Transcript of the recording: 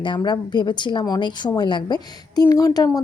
আমরা ভেবেছিলাম অনেক সময় লাগবে, 3 ঘন্টার মধ্যে।